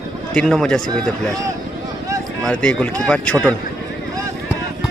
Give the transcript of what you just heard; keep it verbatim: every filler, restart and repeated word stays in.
তিন নম্বর জার্সি পরিহিত প্লেয়ার মারতে গোলকিপার ছোটন।